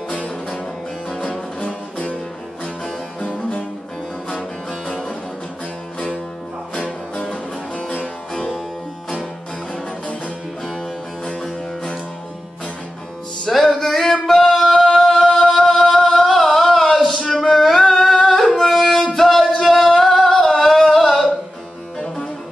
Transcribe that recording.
Sevdiğim başımın tacı.